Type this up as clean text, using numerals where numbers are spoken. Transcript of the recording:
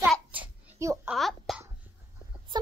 Set you up.